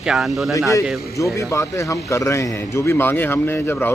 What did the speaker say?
क्या आंदोलन आगे जो भी बातें हम कर रहे हैं, जो भी मांगे हमने जब राहुल।